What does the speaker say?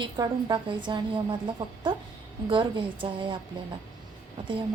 काढून टाकायचं आणि यामधला फक्त गर घ्यायचा आहे आपल्याला. आता या.